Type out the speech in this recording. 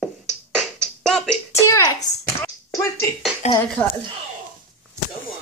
Bop it. T-Rex. Twist it. Oh, God. Come on.